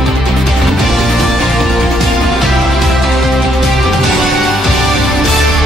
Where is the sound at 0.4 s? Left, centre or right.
Centre.